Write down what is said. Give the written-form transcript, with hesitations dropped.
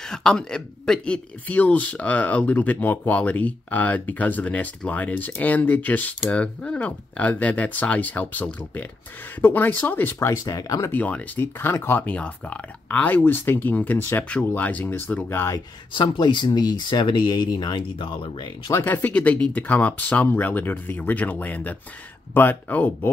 But it feels a little bit more quality because of the nested liners, and it just, I don't know, that size helps a little bit. But when I saw this price tag, I'm going to be honest, it kind of caught me off guard. I was thinking, conceptualizing this little guy someplace in the $70, $80, $90 range. Like, I figured they'd need to come up some relative to the original Landa, but oh boy.